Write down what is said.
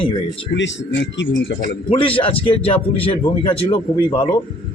হয়েছে। পুলিশ কি ভূমিকা পালন? পুলিশ আজকে যা পুলিশের ভূমিকা ছিল খুবই ভালো।